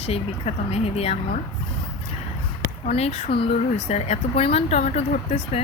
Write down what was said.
সেই বিখ্যাত মেহেদি আমর। অনেক সুন্দর হয়েছে, আর এত পরিমাণ টমেটো ধরতেছে।